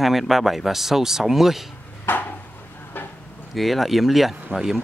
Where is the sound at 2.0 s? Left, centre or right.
Left.